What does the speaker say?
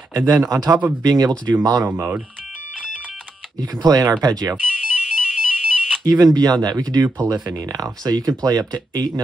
And then on top of being able to do mono mode, you can play an arpeggio. Even beyond that, we could do polyphony now. So you can play up to 8